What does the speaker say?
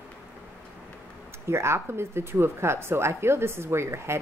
Your outcome is the Two of Cups. So I feel this is where your head